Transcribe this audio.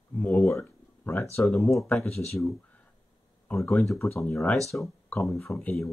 More work, right? So the more packages you are going to put on your ISO coming from